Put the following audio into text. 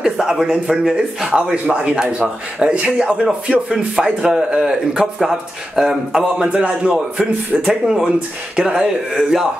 Abonnent von mir ist, aber ich mag ihn einfach. Ich hätte ja auch hier noch 4, 5 weitere im Kopf gehabt, aber man soll halt nur 5 taggen und generell ja,